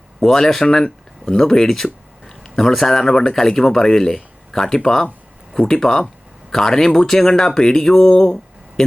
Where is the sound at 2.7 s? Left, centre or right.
Centre.